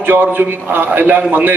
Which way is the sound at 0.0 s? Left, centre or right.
Right.